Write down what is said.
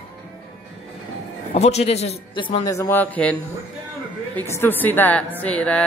Unfortunately, this one isn't working. But you can still see that, see it there.